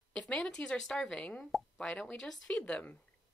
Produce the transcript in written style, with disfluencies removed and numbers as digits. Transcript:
If manatees are starving, why don't we just feed them?